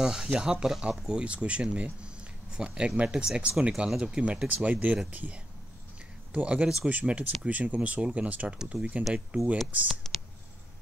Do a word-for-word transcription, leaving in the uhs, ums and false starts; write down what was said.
यहाँ पर आपको इस क्वेश्चन में एक मैट्रिक्स एक्स को निकालना, जबकि मैट्रिक्स why they रखी है। तो अगर इस question matrix equation को मैं सोल्व करना स्टार्ट करूँ तो we can write two x।